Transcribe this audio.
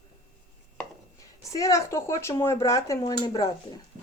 Сира, хто хоче, може брати, може не брати.